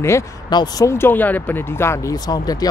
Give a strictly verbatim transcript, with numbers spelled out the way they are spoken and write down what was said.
နဲ့နောက်ဆုံးကြောင်းရတဲ့ပင်နယ်တီကနေဆောက်ဟမ်တန်တယောက်